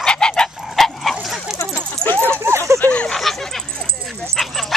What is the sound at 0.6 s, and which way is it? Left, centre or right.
Dog, centre.